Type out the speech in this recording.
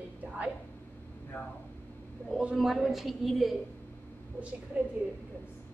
Die? No. Well, then why would she eat it? Well, she couldn't eat it because.